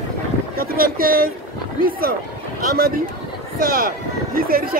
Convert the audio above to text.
95 800, Amady Sarr, lycée Richard.